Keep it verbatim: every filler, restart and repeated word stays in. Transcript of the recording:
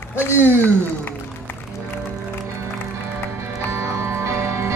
Thank you.